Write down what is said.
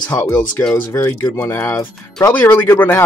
Hot Wheels goes. A very good one to have. Probably a really good one to have.